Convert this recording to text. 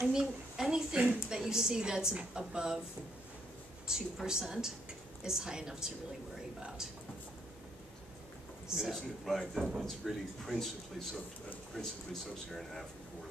I mean, anything that you see that's above 2% is high enough to really worry about. And isn't it right that it's really principally sub-Saharan Africa where